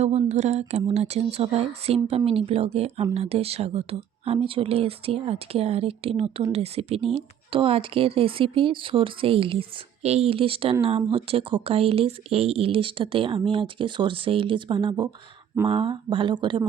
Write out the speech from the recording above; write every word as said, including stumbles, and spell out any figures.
বন্ধুরা, কেমন আছেন সবাই? সিম্পা মিনি ব্লগে আপনাদের স্বাগত। আমি চলে এসেছি আজকে আরেকটি নতুন রেসিপি নিয়ে। তো আজকের রেসিপি সর্ষে ইলিশ। এই ইলিশটার নাম হচ্ছে খোকা ইলিশ। এই ইলিশটাতে আমি আজকে সর্ষে ইলিশ বানাবো। মা ভালো করে।